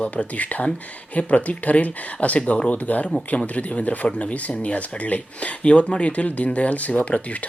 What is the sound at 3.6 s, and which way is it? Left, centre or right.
Speech, left.